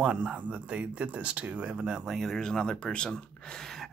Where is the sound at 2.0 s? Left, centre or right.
Centre.